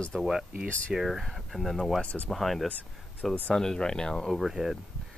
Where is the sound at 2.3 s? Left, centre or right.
Centre.